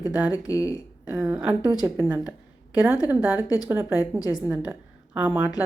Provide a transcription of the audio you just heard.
దారికి అంటూ చెప్పిందంట. కిరాతకుని దారికి తెచ్చుకునే ప్రయత్నం చేసిందంట. ఆ మాటలు.